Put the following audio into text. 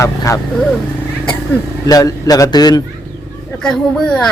ครับ ครับ เออ แล้วก็ตื่น แล้วก็ฮู้เมื่อ